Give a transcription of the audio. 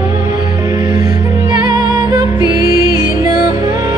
Never be enough.